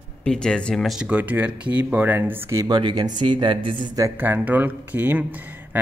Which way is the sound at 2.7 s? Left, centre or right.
Right.